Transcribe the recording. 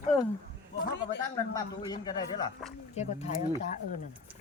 เออ พวกเขาก็ไปตั้งนั่นบ้านตัวเองก็ได้เด้อล่ะ แกก็ถ่ายเอาตาเออนั่น